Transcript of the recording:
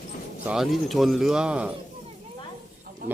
สาธารณชนหรือว่า